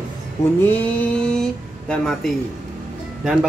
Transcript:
Bunyi dan mati. Dan